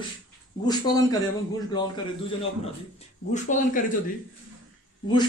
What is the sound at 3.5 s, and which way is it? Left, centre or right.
Speech, left.